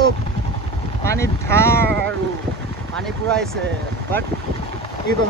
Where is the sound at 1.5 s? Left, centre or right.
Centre.